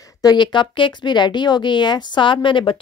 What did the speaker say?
तो ये cup cakes भी रेडी हो गई हैं। साथ मैंने बच्चों